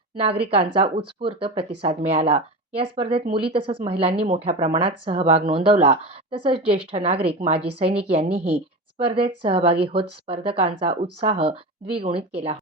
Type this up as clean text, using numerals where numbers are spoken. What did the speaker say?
नागरिकांचा उत्स्फूर्त प्रतिसाद मिळाला. या स्पर्धेत मुली तसंच महिलांनी मोठ्या प्रमाणात सहभाग नोंदवला. तसंच ज्येष्ठ नागरिक, माजी सैनिक यांनीही स्पर्धेत सहभागी होत स्पर्धकांचा उत्साह द्विगुणित केला.